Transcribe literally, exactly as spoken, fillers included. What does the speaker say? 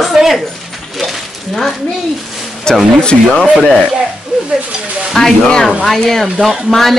Sandra. Not me. Telling you too young for that. I am. I am. Don't my.